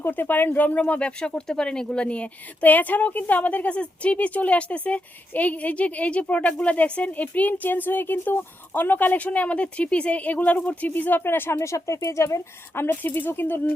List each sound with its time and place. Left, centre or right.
0.0 s speech: left
11.6 s speech: left